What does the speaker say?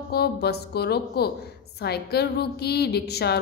रोको, बस को रोको, साइकिल रुकी, रिक्शा।